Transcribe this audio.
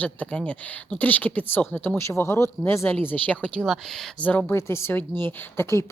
Вже таке, ні, ну трішки підсохне, тому що в огород не залізеш. Я хотіла зробити сьогодні такий.